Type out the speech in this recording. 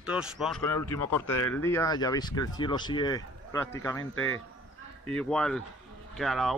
Vamos con el último corte del día. Ya veis que el cielo sigue prácticamente igual que a la